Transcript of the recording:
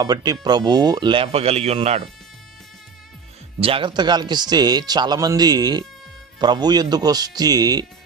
కాబట్టి ప్రభువు లేపగలిగి ఉన్నాడు. జాగ్రత్తగా ఆలకిస్తే చాలామంది ప్రభు ఎద్దుకు వచ్చి